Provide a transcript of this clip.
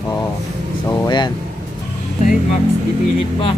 Oo. So, ayan. Ay, Max, dipihit pa.